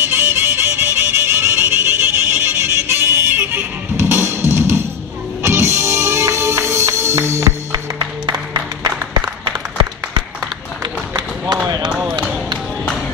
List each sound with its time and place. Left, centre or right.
0.0 s music: right
7.7 s music: right
10.8 s run: right